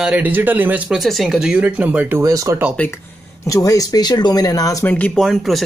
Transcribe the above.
हमारे digital image processing का जो यूनिट नंबर 2 है उसका टॉपिक जो है spatial domain enhancement की पॉइंट प्रोसेसिंग।